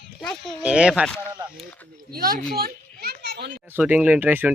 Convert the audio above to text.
ఏ ఫట్ షూటింగ్లో ఇంట్రెస్ట్.